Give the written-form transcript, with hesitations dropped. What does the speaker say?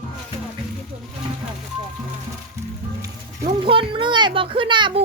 ลุงพลเหนื่อยบอกคือหน้าบู